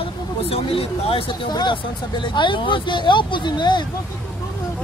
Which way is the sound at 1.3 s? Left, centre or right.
Left.